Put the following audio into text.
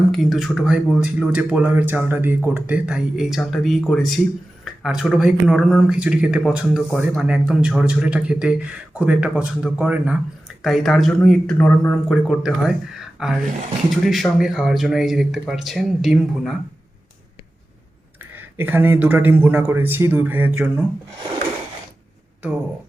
কিন্তু ছোটো ভাই বলছিল যে পোলাওয়ের চালটা দিয়ে করতে, তাই এই চালটা দিয়েই করেছি। আর ছোটো ভাই একটু নরম নরম খিচুড়ি খেতে পছন্দ করে, মানে একদম ঝরঝরেটা খেতে খুব একটা পছন্দ করে না, তাই তার জন্যই একটু নরম নরম করে করতে হয়। আর খিচুড়ির সঙ্গে খাওয়ার জন্য এই যে দেখতে পাচ্ছেন ডিম ভুনা, এখানে দুটো ডিম ভুনা করেছি দুই ভাইয়ের জন্য। তো।